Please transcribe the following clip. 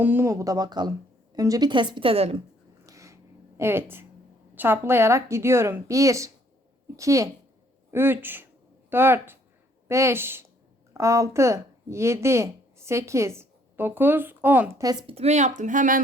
Onlu mu bu da bakalım. Önce bir tespit edelim. Evet. Çarpılayarak gidiyorum. 1, 2, 3, 4, 5, 6, 7, 8, 9, 10. Tespitimi yaptım. Hemen.